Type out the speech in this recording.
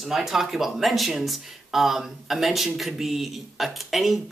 When I talk about mentions, a mention could be any